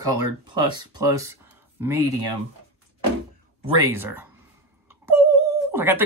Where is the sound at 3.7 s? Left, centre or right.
Right.